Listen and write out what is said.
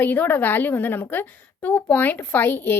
இதோட வேல்யூ வந்து நமக்கு 2.58.